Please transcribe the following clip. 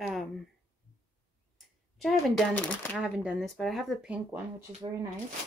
Which I haven't done this, but I have the pink one, which is very nice.